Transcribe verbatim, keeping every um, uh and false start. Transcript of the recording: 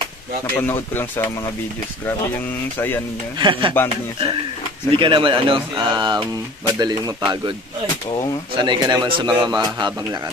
Napanood ko lang sa mga videos. Grabe yung saya niya, yung band niya. Sa, Hindi ka naman ano, um, madaling mapagod. Oo nga. Sanay ka naman sa mga mahahabang lakad.